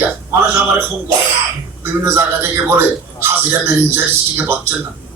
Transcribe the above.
মানুষ আমার ফোন করে বিভিন্ন জায়গা থেকে বলে হাজিরা মেনিনজাইটিস টিকা পাচ্ছেন না।